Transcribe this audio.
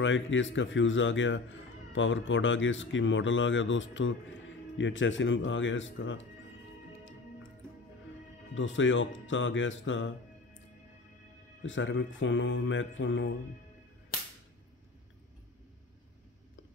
Right, ये इसका fuse आ गया, पावर कॉर्ड आ गया, इसकी मॉडल आ गया दोस्तों, ये चैसी नंबर आ गया इसका दोस्तों, ये ऑक्स आ गया इसका, सेरेमिक फ़ोन हो, मैक फ़ोन हो।